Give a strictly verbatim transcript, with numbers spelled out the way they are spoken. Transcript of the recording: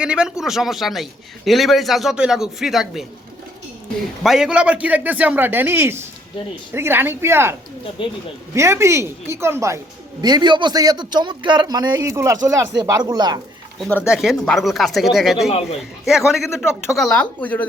নেবেন, কোনো সমস্যা নেই। ডেলিভারি চার্জ যতই লাগুক ফ্রি থাকবে। ভাই, এগুলো আবার কি দেখতেছি আমরা? ড্যানিশ? ডেনিশ। এটা কি রানিং পিয়ার? এটা বেবি ভাই। বেবি? কি কোন ভাই, বেবি অবস্থায় এত চমৎকার মানে ইগুলা চলে আসছে, বারগুলা। বন্ধুরা দেখেন, বারগুলো কাছ থেকে দেখাই দিই। লাল ভাই। এখনই কিন্তু টকটকা লাল, ওই যে।